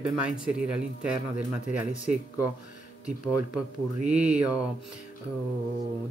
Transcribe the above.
Mai inserire all'interno del materiale secco, tipo il pot-pourri o